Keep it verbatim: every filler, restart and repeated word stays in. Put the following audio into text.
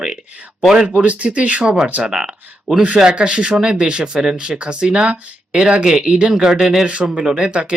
পরের পরিস্থিতি সবার জানা। উনিশশো একাশি সনে দেশে ফেরেন শেখ হাসিনা। এর আগে ইডেন গার্ডেনের সম্মেলনে তাকে।